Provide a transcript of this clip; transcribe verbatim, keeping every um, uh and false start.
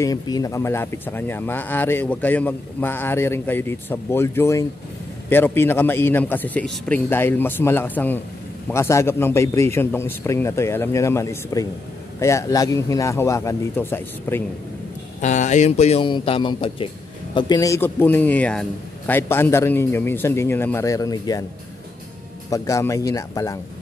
Yung pinakamalapit sa kanya. Maaari, wag kayo mag, maaari rin kayo dito sa ball joint. Pero pinakamainam kasi sa spring dahil mas malakas ang makasagap ng vibration tong spring na to eh. Alam nyo naman, spring. Kaya laging hinahawakan dito sa spring. Uh, ayun po yung tamang pag-check. Pag pinaikot po ninyo yan, kahit paandarin ninyo, minsan din nyo na maririnig yan. Pagka mahina pa lang.